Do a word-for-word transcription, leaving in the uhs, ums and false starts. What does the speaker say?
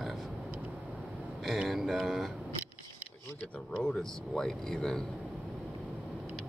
And, uh, like, look at the road is white even.